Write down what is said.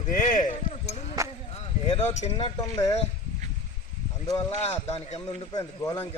ఇది ఏదో తిన్నట్టుంది, అందువల్ల దాని కింద ఉండిపోయింది గోళం.